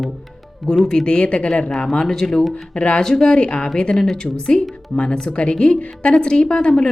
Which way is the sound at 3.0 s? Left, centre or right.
Centre.